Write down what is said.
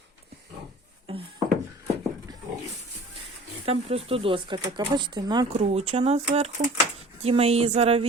Там просто доска така, бачите, накручена зверху. Діма її зараз.